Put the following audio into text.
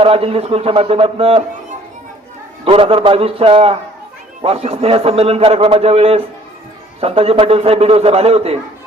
राज English स्कूलच्या माध्यमातून 2022च्या वार्षिक स्नेह संमेलन कार्यक्रमाच्या वेळेस संताजी पाटील साहेब, बीडीओ साहेब आले होते.